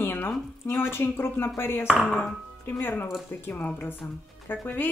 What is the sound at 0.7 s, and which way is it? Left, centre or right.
A woman's voice, left.